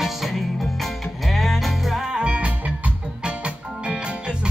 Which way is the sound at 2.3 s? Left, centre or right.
Right.